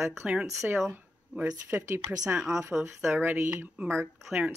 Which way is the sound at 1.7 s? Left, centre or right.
Right.